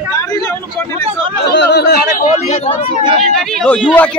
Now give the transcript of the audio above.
ल युवा।